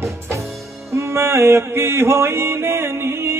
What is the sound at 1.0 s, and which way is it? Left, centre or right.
Mantra, right.